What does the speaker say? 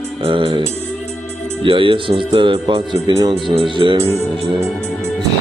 Ej. Ja jestem z telepatią, pieniądze na ziemi, na ziemi.